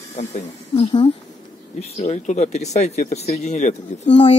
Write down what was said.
Контейнер. Угу. И все, и туда пересадите, это в середине лета где-то. Ну.